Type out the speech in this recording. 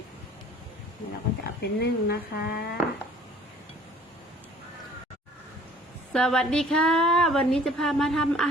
เราก็จะเอาไปนึ่งนะคะ สวัสดีค่ะ วันนี้จะพามาทำอา